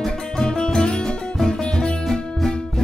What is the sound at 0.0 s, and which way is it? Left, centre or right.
Music, centre.